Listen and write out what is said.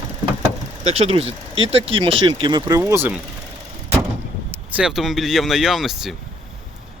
Так що, друзі, і такі машинки ми привозимо. Цей автомобіль є в наявності.